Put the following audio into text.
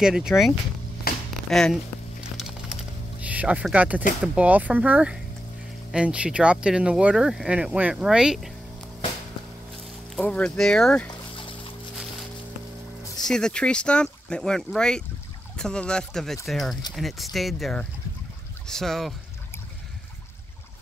Get a drink, and I forgot to take the ball from her, and she dropped it in the water, and it went right over there. See the tree stump? It went right to the left of it there, and it stayed there. So.